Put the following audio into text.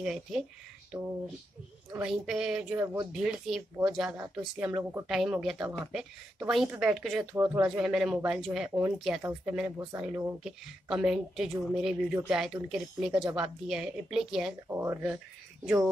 गए थे, तो वहीं पे जो है बहुत भीड़ थी बहुत ज़्यादा, तो इसलिए हम लोगों को टाइम हो गया था वहाँ पे। तो वहीं पे बैठ के जो है थोड़ा थोड़ा जो है मैंने मोबाइल जो है ऑन किया था, उस पर मैंने बहुत सारे लोगों के कमेंट जो मेरे वीडियो पे आए तो उनके रिप्लाई का जवाब दिया है, रिप्लाई किया है। और जो।